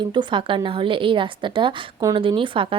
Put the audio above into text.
কিন্তু ফাঁকা, না হলে এই রাস্তাটা কোনোদিনই ফাঁকা।